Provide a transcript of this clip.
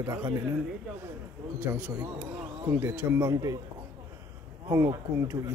가면은 그 장소 있고, 궁대 전망대 있고, 홍옥공주.